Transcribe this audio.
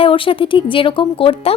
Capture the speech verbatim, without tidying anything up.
ওর সাথে ঠিক যেরকম করতাম।